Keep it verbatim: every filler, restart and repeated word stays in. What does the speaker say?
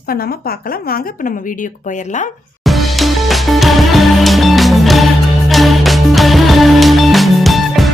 பண்ணாமல் பார்க்கலாம். வாங்க, இப்போ நம்ம வீடியோக்கு போயிடலாம்.